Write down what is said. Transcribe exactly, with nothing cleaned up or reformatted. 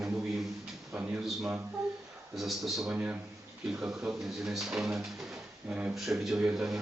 Mówi Pan Jezus, ma zastosowanie kilkakrotnie. Z jednej strony przewidział je Daniel.